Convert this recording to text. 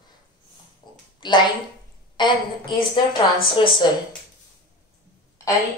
Line N is the transversal. L.